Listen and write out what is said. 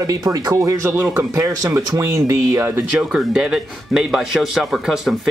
Be pretty cool. Here's a little comparison between the Joker Devitt made by Showstopper Custom.